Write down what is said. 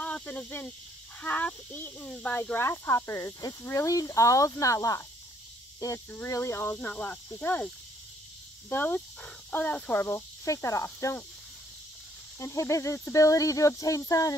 Off and have been half eaten by grasshoppers. It's really all's not lost. It's really all's not lost because those, oh, that was horrible. Shake that off. Don't inhibit its ability to obtain sun.